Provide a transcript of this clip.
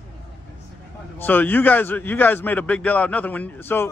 So you guys made a big deal out of nothing.